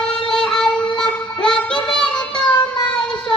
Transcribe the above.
আল্লাহ রাখবেন তোমায়।